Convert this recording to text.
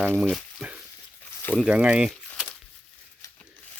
างมืด ฝนก็ไง